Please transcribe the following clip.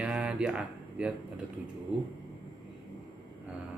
Dia ada 7.